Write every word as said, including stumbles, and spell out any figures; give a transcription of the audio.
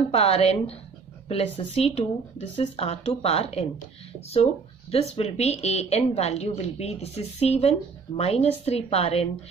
Power n plus C two, this is R two power n. So this will be A n value will be, this is C one minus three power n.